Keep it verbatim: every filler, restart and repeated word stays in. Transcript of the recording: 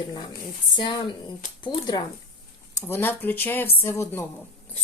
Ця пудра, вона включає все в одному.